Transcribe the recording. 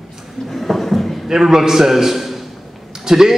David Brooks says, today